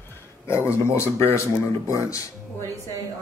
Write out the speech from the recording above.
That was the most embarrassing one of the bunch. What did he say?